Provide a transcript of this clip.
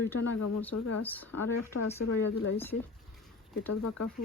দুইটা নাগামরিচর গাছ, আরো একটা আছে রইয়া দিলাইছি, এটা বাঁকা ফুল।